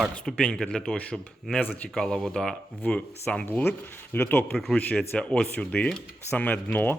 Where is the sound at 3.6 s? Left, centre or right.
Left; by 5.5 s centre.